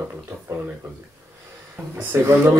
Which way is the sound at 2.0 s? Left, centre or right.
Right.